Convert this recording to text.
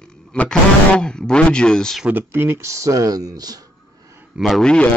Mikal Bridges for the Phoenix Suns. Maria.